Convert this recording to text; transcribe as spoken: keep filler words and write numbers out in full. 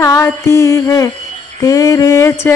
आती है, तेरे।